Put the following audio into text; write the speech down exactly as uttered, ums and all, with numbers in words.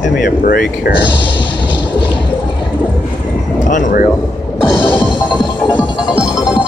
Give me a break here. Unreal.